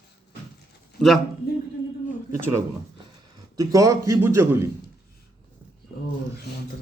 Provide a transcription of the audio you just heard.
যা, কিচ্ছু লাগবো না। তুই ক, কি বুঝছে কইলি? ও, সমান্তরাল।